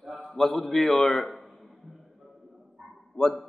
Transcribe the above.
What would be your what?